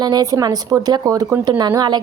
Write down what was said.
అనేసి మనస్ఫూర్తిగా కోరుకుంటున్నాను. అలాగే.